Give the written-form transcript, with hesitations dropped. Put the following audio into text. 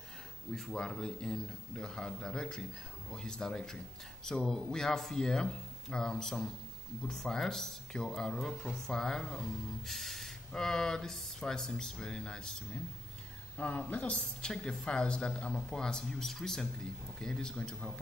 If we are really in the hard directory or his directory. So we have here some good files, secure arrow, profile. This file seems very nice to me. Let us check the files that Amapor has used recently. Okay, this is going to help.